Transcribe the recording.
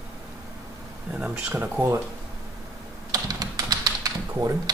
And I'm just going to call it recording.